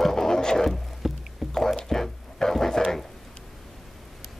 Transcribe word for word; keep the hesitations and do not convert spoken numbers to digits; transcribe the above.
Evolution. Question everything.